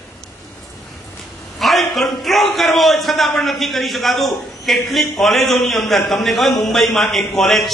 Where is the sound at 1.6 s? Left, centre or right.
Centre.